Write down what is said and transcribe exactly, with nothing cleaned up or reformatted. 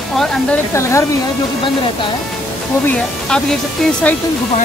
और अंदर एक तलघर भी है जो कि बंद रहता है, वो भी है। आप देख सकते हैं इस साइड तो गुफाएं।